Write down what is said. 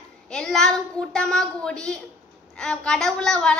எல்லாரும் கூட்டமாக கூடி கடவுளை.